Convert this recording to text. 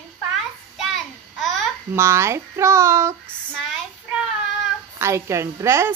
Fasten up my frocks. My frock. I can dress.